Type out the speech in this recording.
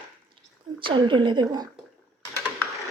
চাল ঢেলে দেব।